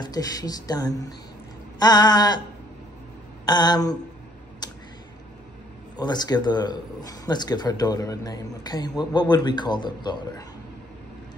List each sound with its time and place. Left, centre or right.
0.0 s a man's voice: centre
3.4 s a man's voice: centre
5.9 s a man's voice: centre